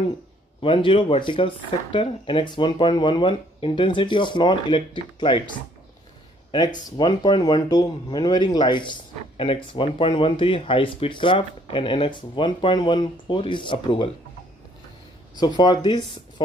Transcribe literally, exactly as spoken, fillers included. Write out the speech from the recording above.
one zero vertical sector, Annex one point one one intensity of non-electric lights, Annex one point one two maneuvering lights, Annex one point one three high speed craft, and Annex one point one four is approval. So for this,